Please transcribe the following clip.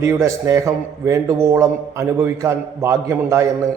സ്നേഹം വേണ്ടുവോളം അനുഭവിക്കാൻ ഭാഗ്യമുണ്ടായെന്ന്.